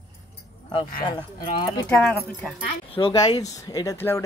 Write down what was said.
ହଉ ଚାଲ, ପିଠା ମାଗ ପିଠା। ସୋ ଗାଇଜ୍, ଏଇଟା ଥିଲା ଗୋଟେ।